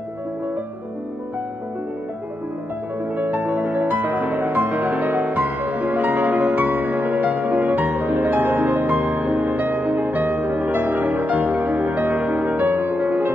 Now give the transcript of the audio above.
(no speech)